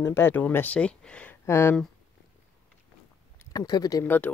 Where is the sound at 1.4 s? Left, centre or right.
Left.